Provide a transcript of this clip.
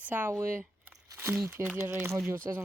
Cały lipiec, jeżeli chodzi o sezon.